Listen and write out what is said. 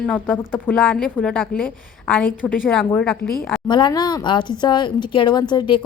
नव्हतं, फक्त फुलं आणले, फुलं टाकले आणि एक छोटीशी रांगोळी टाकली. मला ना तिचं म्हणजे केळवणचं.